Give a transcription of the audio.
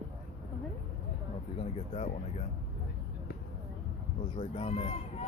I don't know if you're going to get that one again. It was right down there.